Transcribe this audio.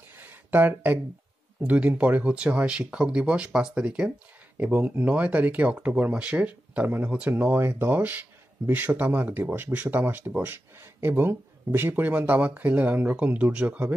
তার 1-2 দিন পরে হচ্ছে হয় শিক্ষক দিবস 5 তারিখে, এবং 9 তারিখে অক্টোবর মাসের, তার মানে হচ্ছে 9-10 বিশ্ব তামাক দিবস, বিশ্ব তামাক দিবস। এবং বেশি পরিমাণ তামাক খেলে নানান রকম দুর্যোগ হবে।